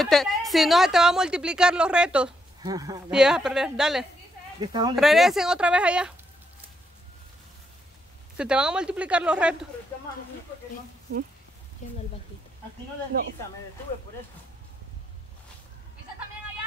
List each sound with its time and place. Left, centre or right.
0.0 s a woman's voice: centre
4.6 s speech: centre
4.9 s a woman's voice: centre
8.4 s a woman's voice: centre
11.8 s a sound: left